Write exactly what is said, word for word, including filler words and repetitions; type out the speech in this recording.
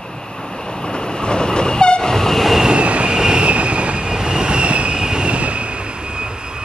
(no speech)